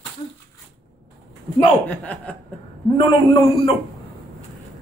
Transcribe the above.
No! No, no, no, no.